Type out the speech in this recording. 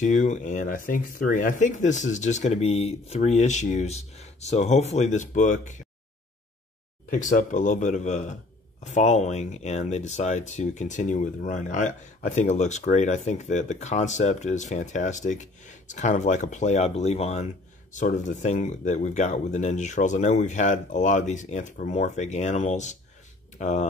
2, and I think 3. I think this is just going to be 3 issues, so hopefully this book picks up a little bit of a following and they decide to continue with the run. I think it looks great. I think that the concept is fantastic. It's kind of like a play, I believe, on sort of the thing that we've got with the Ninja Turtles. I know we've had a lot of these anthropomorphic animals.